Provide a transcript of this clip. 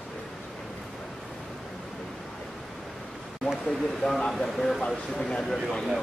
Once they get it done, I've got to verify the shipping address.